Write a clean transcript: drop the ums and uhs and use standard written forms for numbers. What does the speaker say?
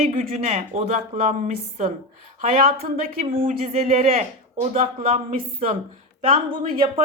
Gücüne odaklanmışsın. Hayatındaki mucizelere odaklanmışsın. Ben bunu yaparım.